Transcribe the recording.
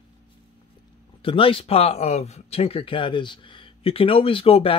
The nice part of Tinkercad is you can always go back.